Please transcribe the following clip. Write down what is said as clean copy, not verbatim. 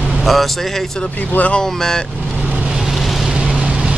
Say hey to the people at home, Matt.